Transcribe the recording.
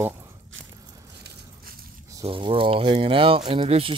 So we're all hanging out. Introduce